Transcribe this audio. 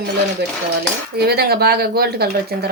పెట్టుకోవాలి. ఈ విధంగా బాగా గోల్డ్ కలర్ వచ్చిన తర్వాత.